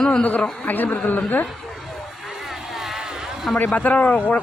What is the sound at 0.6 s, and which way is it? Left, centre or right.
Speech, left.